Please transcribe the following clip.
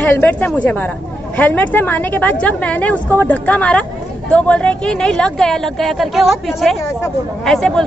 Helmet से मुझे मारा। हेलमेट से मारने के बाद जब मैंने उसको वो धक्का मारा तो बोल रहे कि नहीं लग गया लग गया करके वो पीछे ऐसे बोल।